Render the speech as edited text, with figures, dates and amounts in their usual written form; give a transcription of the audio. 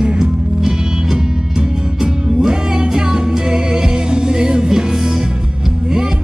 We ain't got Memphis.